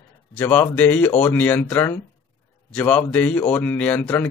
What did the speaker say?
जवाबदेही और नियंत्रण। जवाबदेही और नियंत्रण।